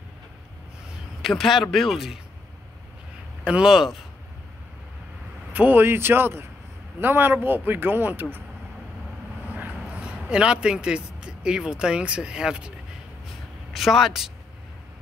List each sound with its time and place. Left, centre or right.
1.2 s speech: centre
3.4 s speech: centre
5.5 s speech: right
9.5 s speech: centre
13.7 s speech: centre